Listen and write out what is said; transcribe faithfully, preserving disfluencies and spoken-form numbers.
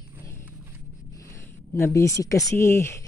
Na-busy kasi.